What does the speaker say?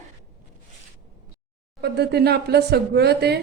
पद्धतीनं आपलं सगळं ते.